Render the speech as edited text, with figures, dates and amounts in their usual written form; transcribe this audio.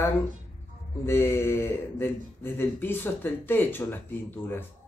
Desde el piso hasta el techo las pinturas.